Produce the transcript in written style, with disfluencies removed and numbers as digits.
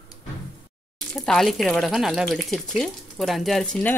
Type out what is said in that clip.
தாளிக்கிற வடகம் நல்லா வெடிச்சிருச்சு. ஒரு 5-6 சின்ன